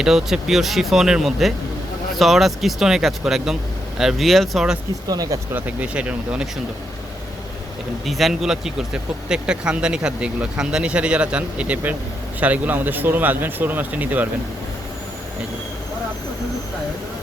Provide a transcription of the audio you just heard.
এটা হচ্ছে পিওর শিফনের মধ্যে সওরাজ কিস্টনের কাজ করা, একদম রিয়েল সওরাজ কিস্টনের কাজ করা থাকবে এই শাড়িটার মধ্যে, অনেক সুন্দর। এখন ডিজাইনগুলো কি করছে, প্রত্যেকটা খানদানি খাদ্য, এগুলো খানদানি শাড়ি যারা চান এই টাইপের শাড়িগুলো আমাদের শোরুমে আসবেন, শোরুমে আসলে নিতে পারবেন। এই যে।